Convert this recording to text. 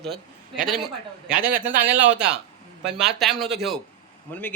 ह्या तरी रत्नाचा आणलेला होता, पण माझा टाइम नव्हता घेऊ म्हणून मी.